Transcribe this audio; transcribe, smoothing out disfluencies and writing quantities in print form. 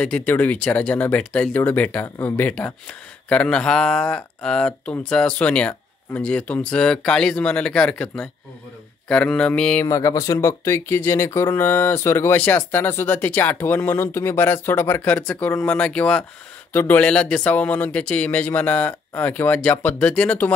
ते तेवढं विचारा, ज्यांना भेटता येईल तेवढं भेटा भेटा. कारण हा तुमचा सोन्या म्हणजे तुमचं काळीज म्हणायला काय हरकत नाही. हो, बरोबर. कारण मी मगापासून बघतोय की जेणेकरून स्वर्गवासी असताना सुद्धा त्याची आठवण म्हणून तुम्ही बराच थोडाफार खर्च करून म्हणा किंवा तो डोळ्याला दिसावा म्हणून त्याची इमेज म्हणा किंवा ज्या पद्धतीनं तुम्हाला.